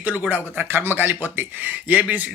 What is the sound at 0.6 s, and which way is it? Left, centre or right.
Speech, right.